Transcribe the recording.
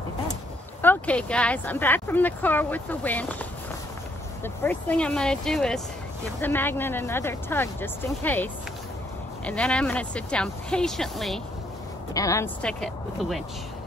Okay guys, I'm back from the car with the winch. The first thing I'm going to do is give the magnet another tug just in case. And then I'm going to sit down patiently and unstick it with the winch.